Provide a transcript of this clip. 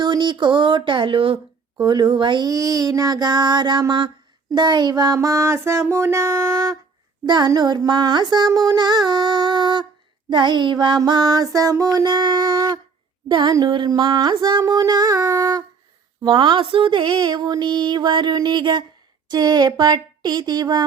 కోటలు కొలువైన గారమ దైవమాసమున ధనుర్మాసమున దైవమాసమున ధనుర్మాసమున వాసుదేవుని వరునిగా చేపట్టితివ.